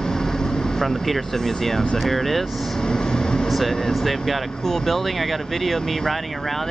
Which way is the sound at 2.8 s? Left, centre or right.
Centre.